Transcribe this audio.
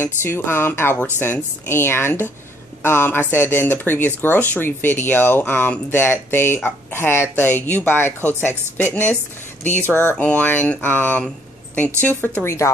To Albertsons, and I said in the previous grocery video that they had the U Buy Kotex Fitness. These were on, I think 2 for $3.